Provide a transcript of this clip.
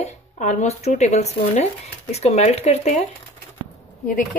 Almost 2 tablespoon है। इसको melt करते हैं। ये देखिए।